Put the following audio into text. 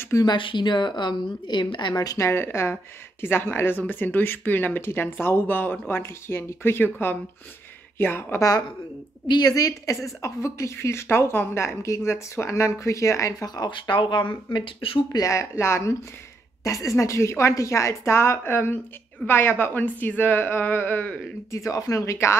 Spülmaschine eben einmal schnell die Sachen alle so ein bisschen durchspülen, damit die dann sauber und ordentlich hier in die Küche kommen. Ja, aber wie ihr seht, es ist auch wirklich viel Stauraum da im Gegensatz zur anderen Küche. Einfach auch Stauraum mit Schubladen. Das ist natürlich ordentlicher als da. War ja bei uns diese offenen Regale.